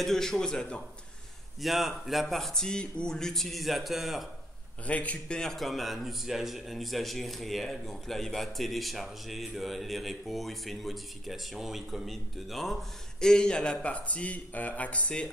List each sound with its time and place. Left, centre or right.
0.0 s a man's voice: centre
1.6 s a man's voice: centre
4.8 s a man's voice: centre